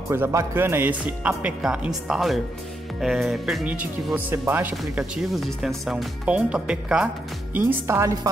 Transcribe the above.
Coisa bacana, esse APK Installer permite que você baixe aplicativos de extensão .apk e instale.